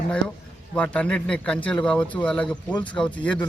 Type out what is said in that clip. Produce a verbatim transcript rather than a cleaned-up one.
ఉన్నాయో వాటన్నిటిని కంచెలు కావచ్చు, అలాగే పోల్స్ కావచ్చు, ఏది.